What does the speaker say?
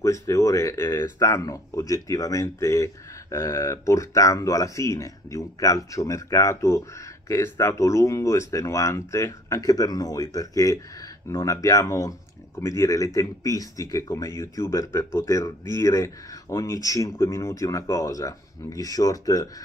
Queste ore stanno oggettivamente portando alla fine di un calciomercato che è stato lungo, estenuante anche per noi, perché non abbiamo, come dire, le tempistiche come youtuber per poter dire ogni 5 minuti una cosa. Gli short